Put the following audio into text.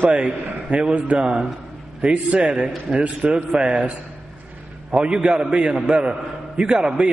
Spake, it was done. He said it, and it stood fast. Oh, you got to be in a better, you got to be